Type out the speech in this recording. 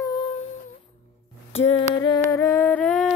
Da da da da.